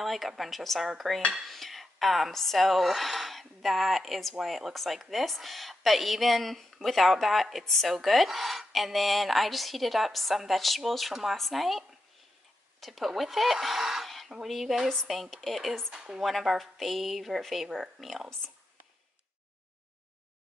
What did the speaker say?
I like a bunch of sour cream. So that is why it looks like this. But even without that, it's so good. And then I just heated up some vegetables from last night to put with it. What do you guys think? It is one of our favorite, favorite meals.